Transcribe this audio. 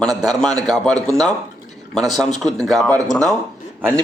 మన ధర్మాన్ని కాపాడుకుందాం, మన సంస్కృతిని కాపాడుకుందాం. అన్ని.